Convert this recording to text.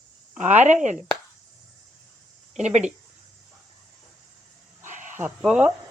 ആരായാലും, എനിബഡി. അപ്പോൾ.